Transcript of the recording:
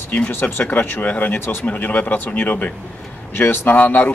S tím, že se překračuje hranice 8hodinové pracovní doby, že je snaha narušit.